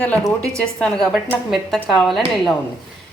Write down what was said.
అలా రోటీ చేస్తాను కాబట్టి నాకు మెత్త కావాలని ఇలా ఉంది.